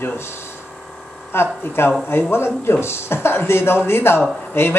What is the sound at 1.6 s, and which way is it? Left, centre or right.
Speech, left.